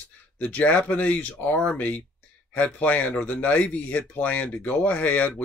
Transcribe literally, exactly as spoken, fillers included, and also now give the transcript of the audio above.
The Japanese Army had planned, or the Navy had planned, to go ahead with